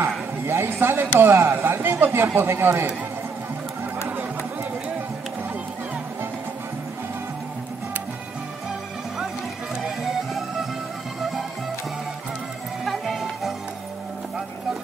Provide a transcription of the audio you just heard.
Y ahí salen todas al mismo tiempo, señores.